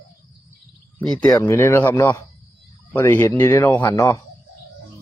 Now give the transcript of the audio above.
มีเต็มอยู่นี่นะครับเนาะ ไม่ได้เห็นอยู่ในเนาะหันเนาะ